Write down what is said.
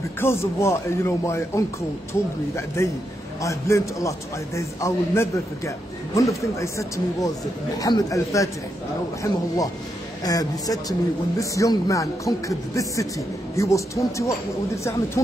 Because of what my uncle told me that day, I've learned a lot. I will never forget. One of the things I said to me was Muhammad al-Fatih, rahimahullah. He said to me, when this young man conquered this city, he was 20, what did he say?